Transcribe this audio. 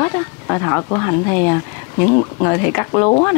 Á. Hội thoại của Hạnh thì những người thì cắt lúa.